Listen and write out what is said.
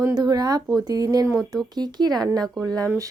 বন্ধুরা, প্রতিদিনের মতো কি কি রান্না করলাম।